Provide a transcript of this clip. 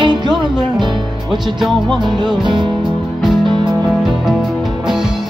Ain't gonna learn what you don't wanna know.